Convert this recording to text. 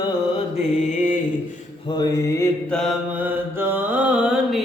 যদি হইতাম ধনী।